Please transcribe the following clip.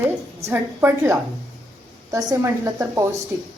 झटपट लाडू तसे म्हटलं तर पौष्टिक.